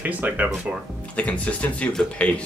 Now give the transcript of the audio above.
Tastes like that before. The consistency of the paste.